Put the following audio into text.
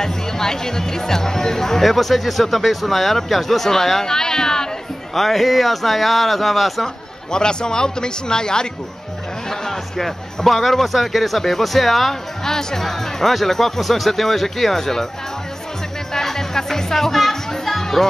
Brasil, mais de nutrição. E você disse eu também sou Nayara, porque as duas são Nayara. Nayara. Aí, as Nayaras, um abração. Um abração altamente nayárico. Bom, agora eu vou querer saber, você é a... Ângela. Ângela, qual a função que você tem hoje aqui, Ângela? Eu sou secretária da Educação e Saúde. Pronto.